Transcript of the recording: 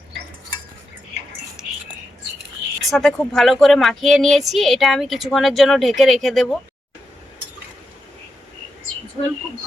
সাথে খুব ভালো করে মাখিয়ে নিয়েছি। এটা আমি কিছুক্ষণের জন্য ঢেকে রেখে দেব। ঝোল খুব।